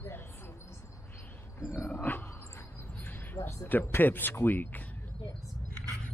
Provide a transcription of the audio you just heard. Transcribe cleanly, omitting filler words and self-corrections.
Yeah. The pipsqueak.